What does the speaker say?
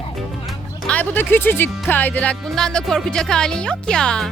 Ay bu da küçücük kaydırak. Bundan da korkacak halin yok ya.